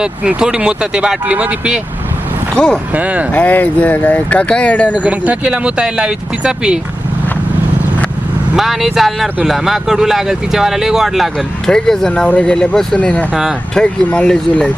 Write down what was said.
थोडी मुत ते बाटली मध्ये पी. तू हा. ऐ, ते काय का काय अडवण करते? मग ठकीला मुतायला लावी तिचा पी. मा नाही चालणार तुला, मा कडू लागल, तिच्यावाला लय गोड लागल. ठेकेचं नवरा गेल्यापासून आहे ना. हा. ठेकी मला जुलै.